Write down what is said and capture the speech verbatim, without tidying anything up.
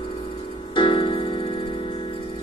(no speech)